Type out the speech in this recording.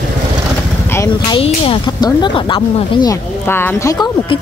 Em thấy khách đến rất là đông rồi cả nhà. Và em thấy có một cái.